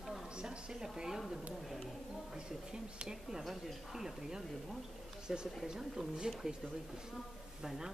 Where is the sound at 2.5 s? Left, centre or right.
Centre.